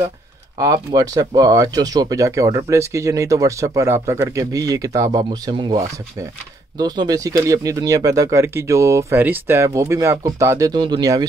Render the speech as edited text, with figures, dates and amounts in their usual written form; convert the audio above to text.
आप व्हाट्सएप अच्छो स्टोर पे जाके ऑर्डर प्लेस कीजिए, नहीं तो व्हाट्सएप पर राब्ता करके भी ये किताब आप मुझसे मंगवा सकते हैं। दोस्तों, बेसिकली अपनी दुनिया पैदा कर की जो फहरिस्त है वो भी मैं आपको बता देता हूँ। दुनियावी।